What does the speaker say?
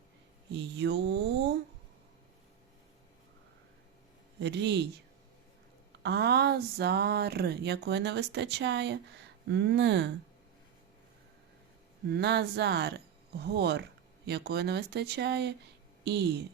Ю. Рій. Азар. Якої не вистачає? Н. Назар. Гор. Якої не вистачає? І.